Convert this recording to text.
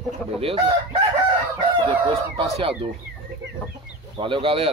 Beleza? E depois pro passeador. Valeu, galera.